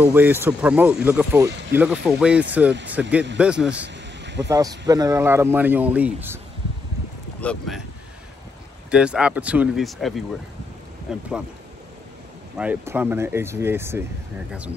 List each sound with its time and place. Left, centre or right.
0.0 s speech: centre
4.2 s a sound: right
4.5 s speech: centre
7.3 s speech: centre
8.9 s speech: centre
12.5 s speech: centre